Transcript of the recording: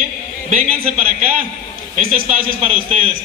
Vénganse para acá. Este espacio es para ustedes.